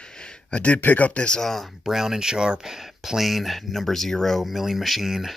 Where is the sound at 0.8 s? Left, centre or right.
Left.